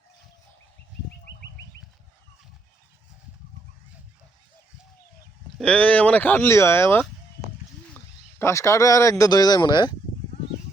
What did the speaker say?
এ মানে কাটলি হয় মা, ঘাস কাটে আর একদম হয়ে যায় মনে হয়।